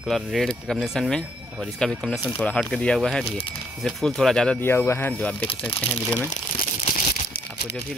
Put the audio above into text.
Colour red के combination में, और इसका भी कॉम्बिनेशन थोड़ा हट के दिया हुआ है। देखिए इसे फूल थोड़ा ज़्यादा दिया हुआ है, जो आप देख सकते हैं वीडियो में। आपको जो भी।